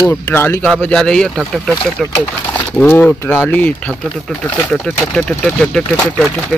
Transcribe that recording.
वो ट्राली कहाँ पे जा रही है? ठक ठक ठक ठक ठक ठक। वो ट्राली ठक ठक ठक ठक ठक ठक ठक ठक ठक ठक ठक ठक।